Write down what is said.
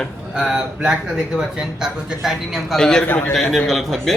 ব্ল্যাকটা দেখতে পাচ্ছেন, তারপর হচ্ছে টাইটেনিয়াম কালার। এই এরকম একটা টাইটানিয়াম কালার থাকবে।